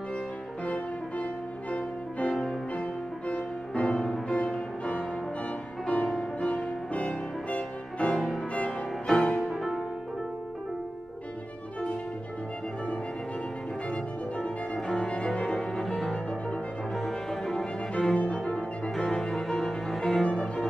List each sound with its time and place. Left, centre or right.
0.7 s music: left
6.4 s music: left
9.4 s music: centre
13.8 s music: left
14.8 s music: centre
15.3 s cello: left
16.3 s music: left
17.1 s cello: centre
18.1 s cello: left
18.9 s cello: centre